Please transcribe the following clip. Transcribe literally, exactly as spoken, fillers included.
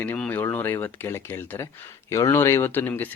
Minimum ಏಳ್ನೂರ ಐವತ್ತು ಕೇಳಕ್ಕೆ ಹೇಳ್ತಾರೆ. ಏಳ್ನೂರ ಐವತ್ತು ನಿಮಗೆ.